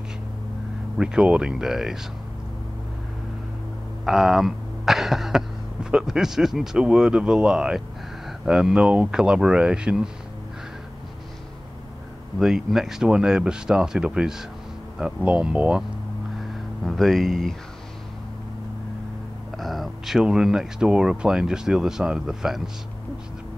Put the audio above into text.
Recording days. But this isn't a word of a lie, and no collaboration. The next door neighbour started up his lawnmower. The children next door are playing just the other side of the fence, which is